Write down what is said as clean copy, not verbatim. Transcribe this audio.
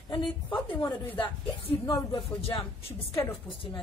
And the fourth thing you want to do is that if you do not read well for JAMB, you should be scared of post-UTME.